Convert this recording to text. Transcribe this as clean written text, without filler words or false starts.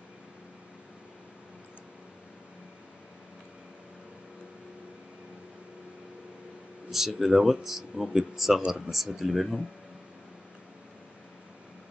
بالشكل دوت. ممكن تصغر المسافات اللي بينهم.